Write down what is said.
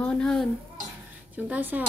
Ngon hơn. Chúng ta xào.